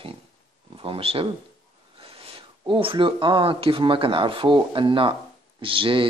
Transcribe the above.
مفهوم الشباب؟ وفي le 1 كيف ما كنعرفوا ان g.